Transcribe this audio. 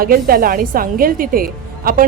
लागेल त्याला आणि सांगेल तिथे आपण.